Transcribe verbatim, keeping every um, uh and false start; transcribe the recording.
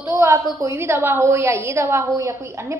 तो आप कोई भी दवा हो या ये दवा हो या कोई अन्य।